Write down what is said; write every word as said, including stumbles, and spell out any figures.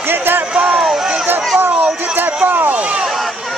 Get that ball! Get that ball! Get that ball!